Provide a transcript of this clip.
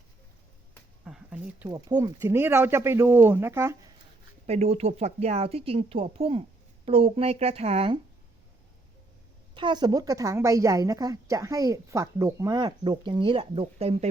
อันนี้ถั่วพุ่ม ทีนี้เราจะไปดูนะคะ ไปดูถั่วฝักยาวที่จริงถั่วพุ่มปลูกในกระถาง ถ้าสมมติกระถางใบใหญ่นะคะ จะให้ฝักดกมาก ดกอย่างนี้แหละ ดกเต็มไป